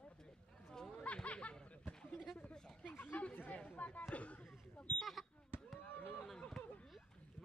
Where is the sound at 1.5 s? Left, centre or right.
Left.